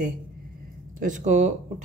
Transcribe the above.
तो इसको।